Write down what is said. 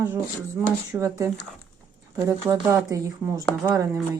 Змащувати, перекладати їх можна вареними.